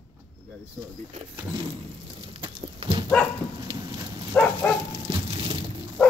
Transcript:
We'll go this side a bit.